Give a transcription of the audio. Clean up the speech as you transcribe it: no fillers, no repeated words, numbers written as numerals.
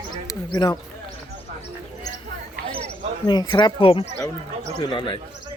พี่น้อง นี่ครับผม แล้วเมื่อคืนนอนไหน?